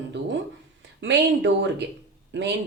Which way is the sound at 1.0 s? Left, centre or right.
Right.